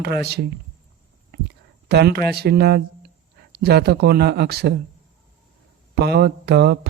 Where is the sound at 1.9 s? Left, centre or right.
Right.